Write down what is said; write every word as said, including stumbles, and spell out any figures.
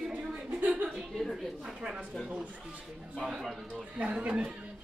I try not to host these things. Now look at me.